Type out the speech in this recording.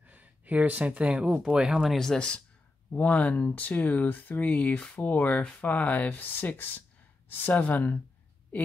Here, same thing. Oh boy, how many is this? 1, 2, 3, 4, 5, 6, 7,